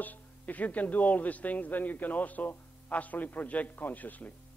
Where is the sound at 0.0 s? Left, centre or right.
Left.